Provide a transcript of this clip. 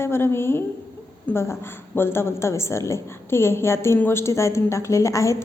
बरं मी बघा बोलता बोलता विसरले. ठीक आहे, या तीन गोष्टीच I think टाकलेल्या आहेत.